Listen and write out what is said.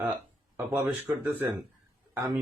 প্রবেশ করতেছেন। আমি।